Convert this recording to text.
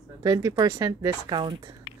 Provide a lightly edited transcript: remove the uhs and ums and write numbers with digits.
20% discount.